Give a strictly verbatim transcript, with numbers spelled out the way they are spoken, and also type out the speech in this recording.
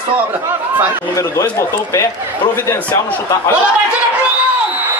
Sobra. Faz. Número dois botou o pé providencial no chutar. Olha a batida pro gol!